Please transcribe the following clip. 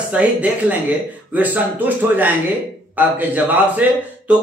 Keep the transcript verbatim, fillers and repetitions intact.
सही देख लेंगे, वे संतुष्ट हो जाएंगे आपके जवाब से, तो।